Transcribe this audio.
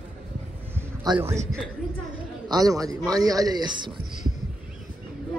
आ जाओ माँ जी, आ जाओ माँ जी, माँ जी आ जाओ। यस माँ जी।